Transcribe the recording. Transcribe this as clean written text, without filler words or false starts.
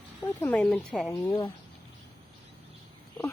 โอ้ยทำไมมันแฉะอย่างนี้วะ